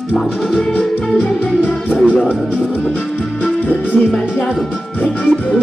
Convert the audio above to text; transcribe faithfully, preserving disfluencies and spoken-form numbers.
전려는 듣지 말자고.